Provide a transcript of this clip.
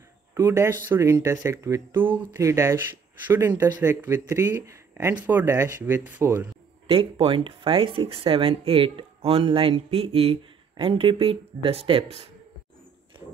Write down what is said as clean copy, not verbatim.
2 dash should intersect with 2, 3 dash should intersect with 3 and 4 dash with 4. Take point 5, 6, 7, 8 on line PE and repeat the steps.